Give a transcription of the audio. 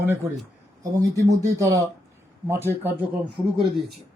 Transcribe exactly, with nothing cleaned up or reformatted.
মনে করি এবং ইতিমধ্যেই তারা মাঠে কার্যক্রম শুরু করে দিয়েছে।